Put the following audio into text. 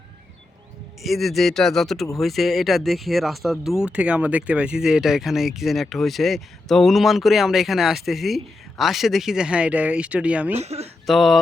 এই যে যেটা যতটুকু হয়েছে এটা দেখে রাস্তা দূর থেকে আমরা দেখতে পাইছি যে এটা এখানে কি জানি একটা হয়েছে। তো অনুমান করে আমরা এখানে আসতেছি, আসে দেখি যে হ্যাঁ, এটা স্টেডিয়ামই। তো।